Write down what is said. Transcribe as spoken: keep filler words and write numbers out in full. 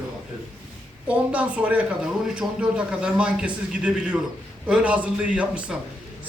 Ondan sonraya kadar on üç on dörde kadar mankesiz gidebiliyorum. Ön hazırlığı yapmışsam.